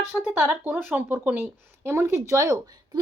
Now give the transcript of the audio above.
সাথে তারার কোনো সম্পর্ক নেই। এমনকি জয়ও।